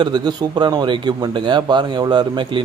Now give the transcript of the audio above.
சூப்பரான ஒரு எக்யூப்மெண்ட்டுங்க. பாருங்கள் எவ்வளோ அருமையாக க்ளீன்.